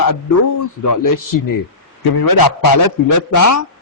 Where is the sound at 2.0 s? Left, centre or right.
Left.